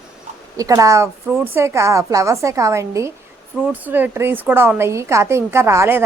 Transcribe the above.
ఇక్కడ ఫ్రూట్సే ఫ్లవర్సే కావండి, fruits trees కూడా ఉన్నాయి. కాకపోతే ఇంకా రాలేదు.